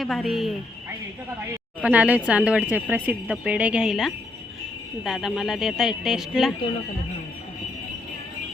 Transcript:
भारी आहे. पण आलोय चांदवडचे प्रसिद्ध पेढे घ्यायला. दादा मला देत आहे टेस्टला.